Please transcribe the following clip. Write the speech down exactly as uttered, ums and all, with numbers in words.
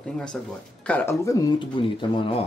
Tenho essa agora. Cara, a luva é muito bonita, mano, ó.